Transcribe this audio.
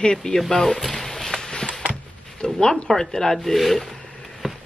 Happy about the one part that I did.